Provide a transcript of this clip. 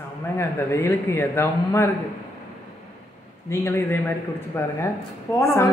ஆமாங்க, அந்த வெயிலுக்கு எதமாக இருக்குது. நீங்களும் இதே மாதிரி குடிச்சு பாருங்கள். போன.